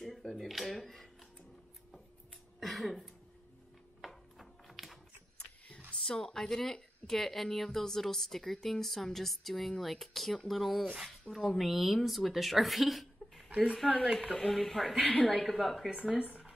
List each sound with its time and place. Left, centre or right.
0.4 s speech: centre
2.6 s a sound: centre
5.9 s speech: centre
13.5 s speech: right
14.4 s speech: centre
15.0 s a woman's voice: left
15.2 s a woman's voice: centre
15.5 s speech: centre
16.2 s speech: right